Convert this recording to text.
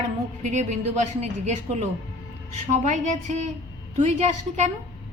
মুখ ফিরিয়ে বিন্দুবাসিনী জিজ্ঞেস করলো, সবাই গেছে, তুই যাসনি কেন?